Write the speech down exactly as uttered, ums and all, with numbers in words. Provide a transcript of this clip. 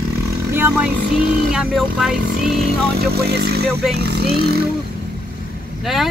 Minha mãezinha, meu paizinho, onde eu conheci meu benzinho, né?